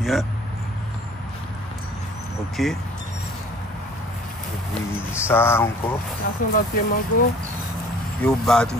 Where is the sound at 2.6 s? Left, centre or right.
Centre.